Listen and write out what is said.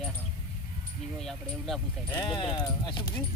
બીજું આપણે એવું ના પૂછાય. હે અશોકજી.